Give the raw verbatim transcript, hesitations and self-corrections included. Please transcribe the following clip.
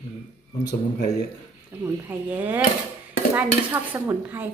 มันสมุนไพรเยอะ สมุนไพรเยอะ บ้านนี้ชอบสมุนไพร